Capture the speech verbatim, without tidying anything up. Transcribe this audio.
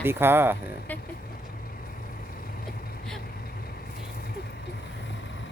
ดีค่ะ.